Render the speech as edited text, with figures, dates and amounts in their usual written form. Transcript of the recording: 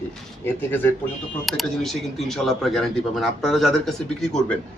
এ থেকে জেড পর্যন্ত প্রত্যেকটা জিনিসই কিন্তু ইনশাল্লাহ আপনারা গ্যারান্টি পাবেন। আপনারা যাদের কাছে বিক্রি করবেন।